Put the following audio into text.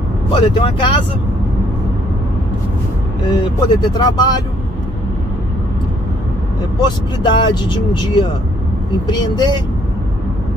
Poder ter uma casa, poder ter trabalho, possibilidade de um dia empreender.